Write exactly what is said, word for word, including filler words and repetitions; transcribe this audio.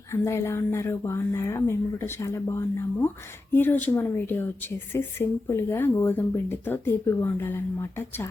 అందరూ ఎలా ఉన్నారు? బాగున్నారా? మేము కూడా చాలా బాగున్నాము. ఈరోజు మన వీడియో వచ్చేసి సింపుల్గా గోధుమ పిండితో తీపి బోండాలన్నమాట. చాలా.